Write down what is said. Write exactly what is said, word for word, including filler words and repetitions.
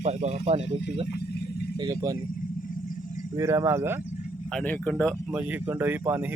पाय बघा पाण्यापाशी हे का पाणी विहिरा मागं आणि इकडं म्हणजे इकडं ही पाणी.